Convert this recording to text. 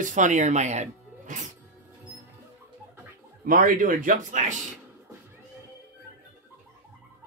It's funnier in my head. Mario doing a jump slash.